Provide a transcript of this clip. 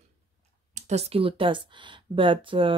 tas skylutes. Bet